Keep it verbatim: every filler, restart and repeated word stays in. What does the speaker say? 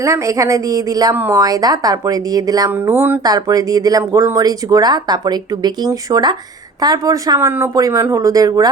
এখানে দিয়ে দিলাম ময়দা, তারপরে দিয়ে দিলাম নুন, তারপরে দিয়ে দিলাম গোলমরিচ গুঁড়া, তারপরে একটু বেকিং সোডা, তারপর সামান্য পরিমাণ হলুদের গুঁড়া।